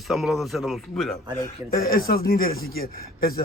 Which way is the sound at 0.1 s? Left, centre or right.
Centre.